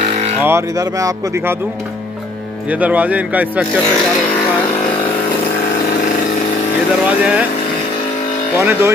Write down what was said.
और इधर मैं आपको दिखा दूं, ये दरवाजे, इनका स्ट्रक्चर तैयार हो चुका है। ये दरवाजे हैं 1.75